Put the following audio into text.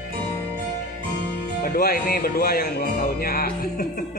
Berdua ini, berdua yang ulang tahunnya.